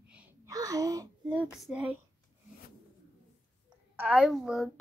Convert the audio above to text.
Hi, looks like I will.